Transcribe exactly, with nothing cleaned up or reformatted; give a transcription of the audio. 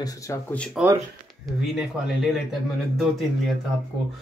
सोचा कुछ और वी नेक वाले ले लेते हैं, मैंने दो तीन लिया था आपको।